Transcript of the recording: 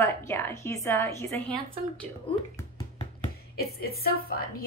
But yeah, he's a handsome dude. It's so fun.